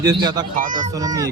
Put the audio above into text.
आता खात असताना मी.